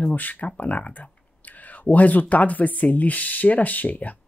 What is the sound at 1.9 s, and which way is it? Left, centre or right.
Speech, left.